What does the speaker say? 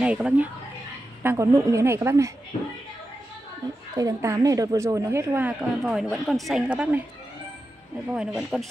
Này các bác nhé. Đang có nụ như thế này các bác này. Đấy, cây tháng 8 này đợt vừa rồi nó hết hoa, vòi nó vẫn còn xanh các bác này. Đấy, vòi nó vẫn còn.